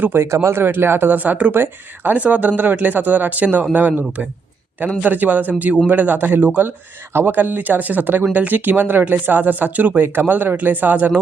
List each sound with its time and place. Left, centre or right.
0.0 s speech: right
0.3 s speech: right
2.1 s speech: right